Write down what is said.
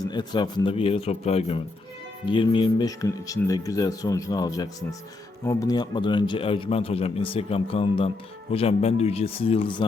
Etrafında bir yere toprağa gömün. 20-25 gün içinde güzel sonucunu alacaksınız. Ama bunu yapmadan önce Ercüment Hocam Instagram kanalından "Hocam, ben de ücretsiz yıldızlama